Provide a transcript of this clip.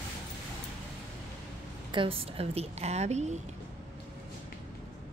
Ghost of the Abbey.